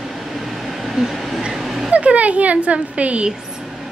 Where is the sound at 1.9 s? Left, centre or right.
Right.